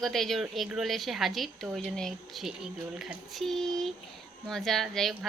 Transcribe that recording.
এই যে egg roll এসে হাজির, তো ওই জন্য হচ্ছে এগ রোল খাচ্ছি, মজা। যাই হোক।